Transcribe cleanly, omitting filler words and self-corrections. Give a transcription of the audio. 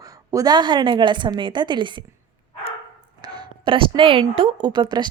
ಉದಾಹರಣೆಗಳ ಸಮೇತ ತಿಳಿಸಿ. ಪ್ರಶ್ನೆ 8, ಉಪಪ್ರಶ್ನೆ.